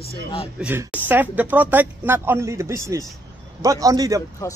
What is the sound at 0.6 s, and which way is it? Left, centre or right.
Speech, centre.